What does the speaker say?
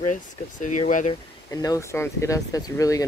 Risk of severe weather and no storms hit us, that's really going